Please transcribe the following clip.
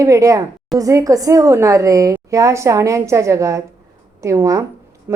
वेड्या, तुझे कसे होणार रे ह्या शहाण्यांच्या जगात? तेव्हा.